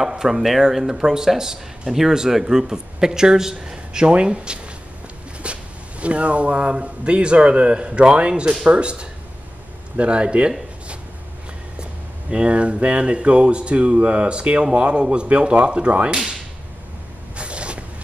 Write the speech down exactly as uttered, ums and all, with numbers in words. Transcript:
Up from there in the process. And here's a group of pictures showing. Now, um, these are the drawings at first that I did. And then it goes to uh, scale model was built off the drawings.